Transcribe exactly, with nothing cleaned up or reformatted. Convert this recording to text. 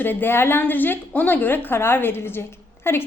Süre değerlendirecek, ona göre karar verilecek. Her iki